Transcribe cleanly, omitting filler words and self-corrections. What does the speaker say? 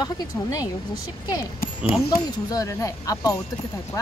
하기 전에 여기서 쉽게 엉덩이 조절을 해. 아빠 어떻게 탈 거야?